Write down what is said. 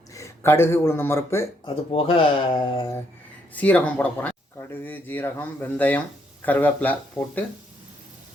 கடுகு, உளுந்தம் பருப்பு, அது போக சீரகம் போட போகிறேன். கடுகு, ஜீரகம், வெந்தயம், கருவேப்பிலை போட்டு.